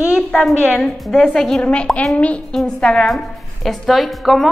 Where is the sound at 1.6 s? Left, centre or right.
Centre.